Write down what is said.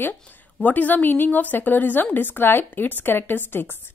What is the meaning of secularism? Describe its characteristics.